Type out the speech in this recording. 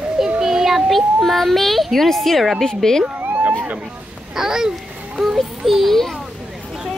Is the rubbish, Mommy? You want to see the rubbish bin? Coming, coming. I want to see.